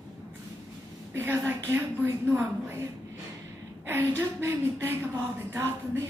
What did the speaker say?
Because I can't breathe normally. And it just made me think of all the dust in the